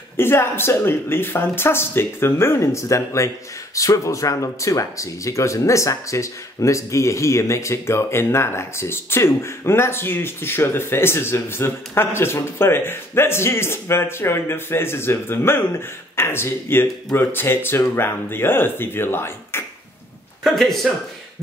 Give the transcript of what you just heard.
Is absolutely fantastic. The moon, incidentally, swivels round on two axes. It goes in this axis, and this gear here makes it go in that axis too. And that's used to show the phases of the... I just want to play it. That's used for showing the phases of the moon as it rotates around the Earth, if you like. Okay, so